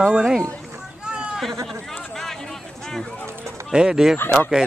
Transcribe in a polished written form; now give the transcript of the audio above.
No, it ain't. Yeah, it did. Okay.